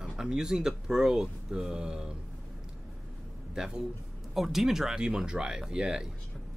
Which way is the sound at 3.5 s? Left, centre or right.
Centre.